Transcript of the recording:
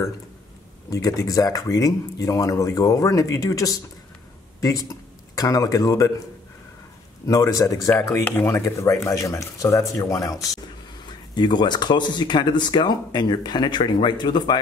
You get the exact reading. You don't want to really go over, and if you do, just be kind of like a little bit, notice that exactly you want to get the right measurement. So that's your 1 ounce. You go as close as you can to the scale, and you're penetrating right through the fiber.